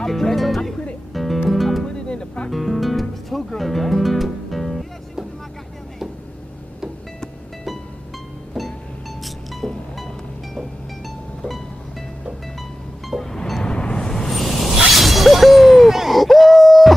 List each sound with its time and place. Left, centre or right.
0.0 s speech: centre
1.1 s music: centre
1.9 s music: left
2.5 s music: centre
8.6 s music: centre
13.2 s music: centre
14.3 s a sound: centre
15.0 s shatter: centre
16.0 s a sound: centre